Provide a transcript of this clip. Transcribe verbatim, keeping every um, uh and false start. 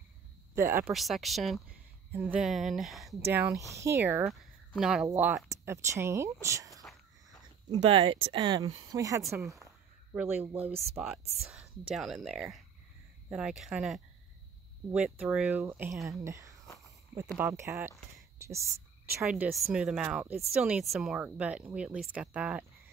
The upper section, and then down here, not a lot of change, but um, we had some really low spots down in there that I kind of went through and with the Bobcat just tried to smooth them out. It still needs some work, but we at least got that.